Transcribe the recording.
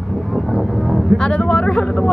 Out of the water, out of the water.